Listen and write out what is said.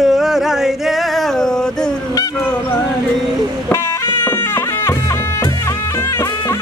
चोराइदेऊ दिलको।